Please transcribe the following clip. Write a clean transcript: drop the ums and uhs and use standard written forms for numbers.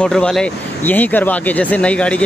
Motor वाले यहीं करवा के, जैसे नई गाड़ी के।